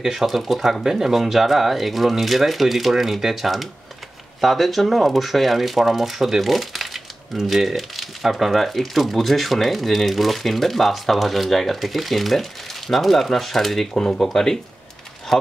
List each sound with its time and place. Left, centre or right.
0.0 s speech: centre